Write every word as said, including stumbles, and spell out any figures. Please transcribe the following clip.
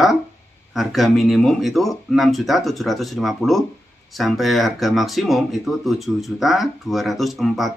Harga minimum itu enam juta tujuh ratus lima puluh sampai harga maksimum itu tujuh juta dua ratus empat.